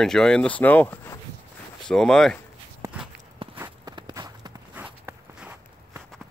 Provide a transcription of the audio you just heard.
Enjoying the snow. So am I.